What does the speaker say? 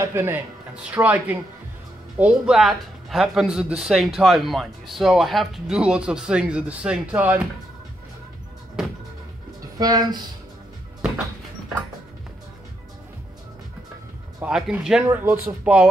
Stepping in and striking, all that happens at the same time, mind you. So I have to do lots of things at the same time. Defense. I can generate lots of power.